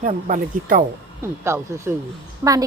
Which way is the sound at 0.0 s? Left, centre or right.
Right.